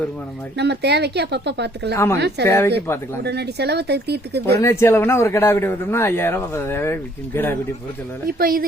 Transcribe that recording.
வருமானம் மாதிரி. நம்ம தேவைக்கு அப்பப்ப பாத்துக்கலாம். ஆமாங்க, தேவைக்கு பாத்துக்கலாம். உடனடி செலவை தீர்த்துக்குது. உடனே செலவுனா ஒரு கிடா குட்டி வித்தோம்னா 5000 10,000 விற்கும் கிடா குட்டி பொறுத்தளவுல. இப்போ இது.